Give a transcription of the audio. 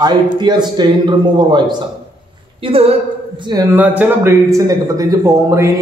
ITR stain remover wipes ആണ്. ഇത് ചില ബ്രീഡ്സിന്റെ ഒക്കെ, പ്രത്യേകിച്ച് പോമറേനിയൻ.